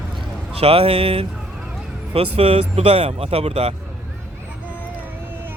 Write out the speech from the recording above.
Şahin. Fıs fıs. Buradayım. Ata burada.